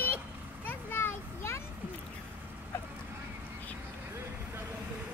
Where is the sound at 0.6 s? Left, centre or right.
Left.